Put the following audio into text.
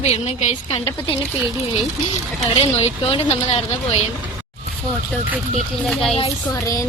വരുന്നു ഗൈസ്. കണ്ടപ്പോ തന്നെ പേടിയായി. അവരെ നോക്കിക്കൊണ്ട് നമ്മൾ നടന്നു പോയെന്ന്. ഫോട്ടോ കിട്ടിയിട്ടില്ല ഗൈസ്. കൊറേ.